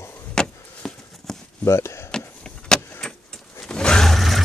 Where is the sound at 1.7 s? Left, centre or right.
Left.